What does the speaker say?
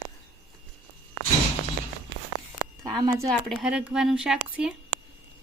તો આમાં જો આપણે હરગવાનું શાક છે.